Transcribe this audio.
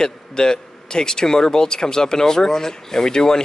That takes two motor bolts, comes up and over, and we do one.